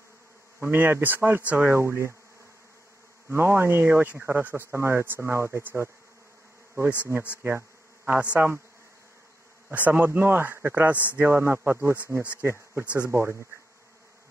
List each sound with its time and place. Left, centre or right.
0.6 s speech: right
1.7 s speech: right
3.3 s speech: right
4.7 s speech: right
5.6 s speech: right
6.7 s bee: right
8.0 s speech: right
9.7 s speech: right
12.4 s bee: right
12.8 s speech: left
13.1 s speech: right